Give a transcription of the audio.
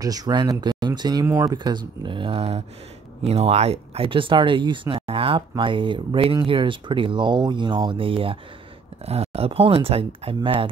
just random games anymore because you know, I just started using the app. My rating here is pretty low. You know, the opponents I met.